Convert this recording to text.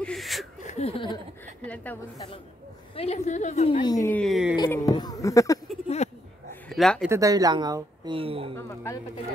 Lantabon talong. Ay, lang. Ito daw yung langaw. Mamakal pa.